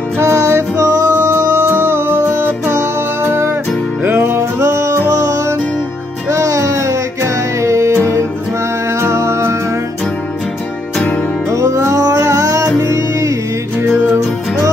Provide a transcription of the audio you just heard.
I fall apart. You're the one that guides my heart. Oh Lord, I need you.